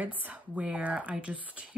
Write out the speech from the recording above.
Where I just